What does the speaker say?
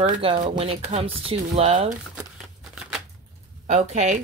Virgo when it comes to love. Okay,